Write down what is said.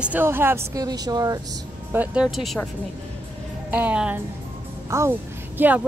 Still have Scoobee shorts, but they're too short for me. And oh yeah,